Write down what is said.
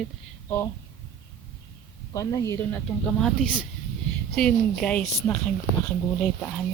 Oh. Kuan na, yellow na tong kamatis. So yun guys, nakagulay ta ani.